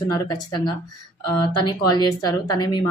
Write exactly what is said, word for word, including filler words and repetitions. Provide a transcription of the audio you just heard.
ఖచ్చితంగా. తనే కాల్ చేస్తారు, తనే మీ.